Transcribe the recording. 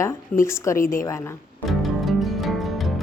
Mix કરી દેવાના.